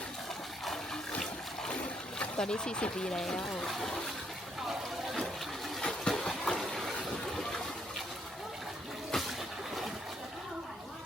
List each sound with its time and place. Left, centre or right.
1.7 s boat: left
2.4 s speech: centre
5.8 s a sound: centre
9.1 s water: centre